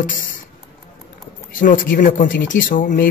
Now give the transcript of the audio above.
not given a continuity, so maybe.